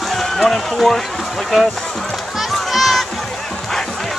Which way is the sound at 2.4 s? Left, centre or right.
Centre.